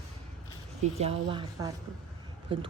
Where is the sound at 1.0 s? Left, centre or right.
Centre.